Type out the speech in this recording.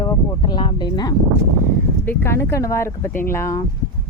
போட்டுடலாம் அப்படின்னு. இப்படி கணு கணுவாக இருக்குது பார்த்தீங்களா?